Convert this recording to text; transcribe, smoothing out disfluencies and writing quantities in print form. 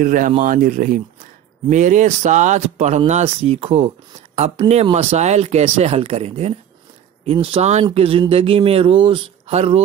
रहमानिर्रहीम। मेरे साथ पढ़ना सीखो, अपने मसाइल कैसे हल करें। देखें ना, इंसान की ज़िंदगी में रोज़ हर रोज़।